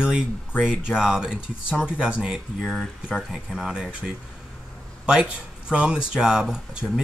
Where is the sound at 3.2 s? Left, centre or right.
Centre.